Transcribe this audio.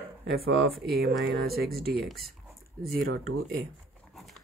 F of a minus x dx 0 to a.